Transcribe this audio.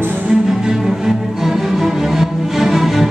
(no speech)